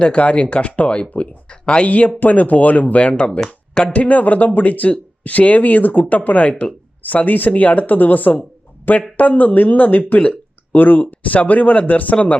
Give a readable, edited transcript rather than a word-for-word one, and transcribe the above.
കാര്യം കഷ്ടമായിപ്പോയി. അയ്യപ്പന് പോലും വേണ്ടെന്നേ. കഠിന വ്രതം പിടിച്ച് ഷേവ് ചെയ്ത് കുട്ടപ്പനായിട്ട് സതീശൻ ഈ അടുത്ത ദിവസം പെട്ടെന്ന് നിന്ന നിപ്പിൽ ഒരു ശബരിമല ദർശനം.